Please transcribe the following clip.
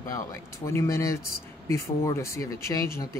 About like 20 minutes before to see if it changed. Nothing.